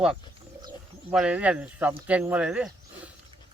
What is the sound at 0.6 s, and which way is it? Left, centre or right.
Speech, centre.